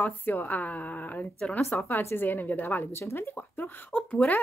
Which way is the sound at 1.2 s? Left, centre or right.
Centre.